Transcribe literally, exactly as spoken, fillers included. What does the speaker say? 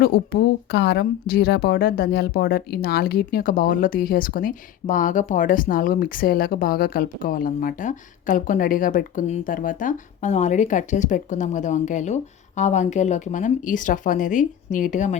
ఉప్పు, కారం, జీరా పౌడర్, ధనియాల పౌడర్ ఈ నాలుగిటిని ఒక బౌల్లో తీసేసుకొని బాగా పౌడర్స్ నాలుగు మిక్స్ అయ్యేలాగా బాగా కలుపుకోవాలన్నమాట. కలుపుకొని రెడీగా పెట్టుకున్న తర్వాత మనం ఆల్రెడీ కట్ చేసి పెట్టుకున్నాం కదా వంకాయలు, ఆ వంకాయల్లోకి మనం ఈ స్టఫ్ అనేది నీట్గా.